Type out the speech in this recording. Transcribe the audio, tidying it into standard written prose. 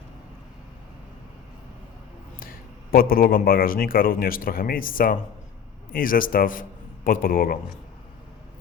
Pod podłogą bagażnika również trochę miejsca i zestaw pod podłogą.